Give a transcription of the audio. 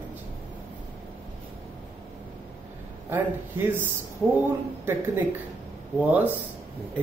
And his whole technique was